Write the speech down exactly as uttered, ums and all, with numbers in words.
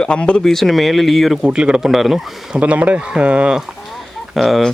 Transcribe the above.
അമ്പത് പീസിന് മേളിൽ ഈ ഒരു കൂട്ടിൽ കിടപ്പുണ്ടായിരുന്നു. അപ്പം നമ്മുടെ ആ, ആ,